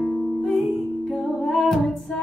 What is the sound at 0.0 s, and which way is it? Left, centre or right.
Music, left.